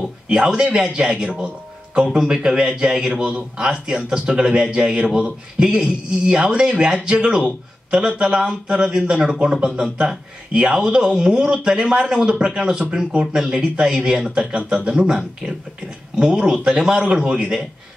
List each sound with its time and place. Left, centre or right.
0.3 s a man's voice: centre